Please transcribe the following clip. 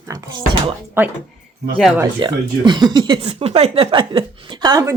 Matuś działa. Oj, działa, działa. Wejdzie. Jezu, fajne, fajne. A, bo